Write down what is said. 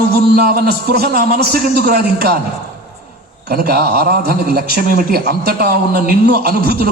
నువ్వున్నావన్న స్పృహ నా మనస్సుకి ఎందుకు రాదు ఇంకా అని. కనుక ఆరాధనకు లక్ష్యమేమిటి? అంతటా ఉన్న నిన్ను అనుభూతులు.